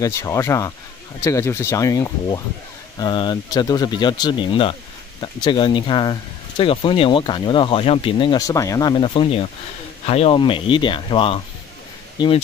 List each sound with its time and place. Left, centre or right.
0.0 s speech: centre